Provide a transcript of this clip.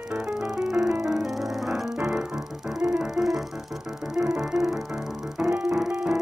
(no speech)